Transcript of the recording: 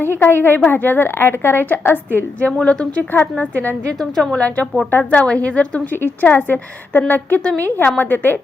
ही काही काही भाज्या जर ॲड करायच्या असतील, जे मुलं तुमची खात नसतील आणि जे तुमच्या मुलांच्या पोटात जावं ही जर तुमची इच्छा असेल, तर नक्की तुम्ही ह्यामध्ये ते.